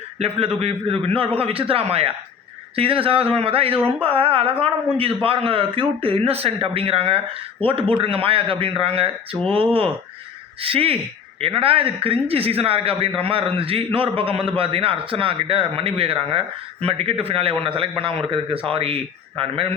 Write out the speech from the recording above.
லெஃப்ட்டில் தூக்கு, இப்படி தூக்கு. இன்னொரு பக்கம் விசித்ரா மாயா. ஸோ இதுங்க சந்தோஷமா பார்த்தா இது ரொம்ப அழகான மூஞ்சி, இது பாருங்கள், க்யூட் இன்னசென்ட் அப்படிங்கிறாங்க. ஓட்டு போட்டுருங்க மாயாக்கு அப்படின்றாங்க. ஓ ஷி, என்னடா இது கிரிஞ்சி சீசனாக இருக்குது அப்படின்ற மாதிரி இருந்துச்சு. இன்னொரு பக்கம் வந்து பார்த்தீங்கன்னா அர்ச்சனா கிட்ட மன்னிப்பு கேட்குறாங்க, நம்ம டிக்கெட்டு ஃபினாலே ஒன்றை செலக்ட் பண்ணாமல் இருக்கிறதுக்கு சாரி, நான் இனிமேல்.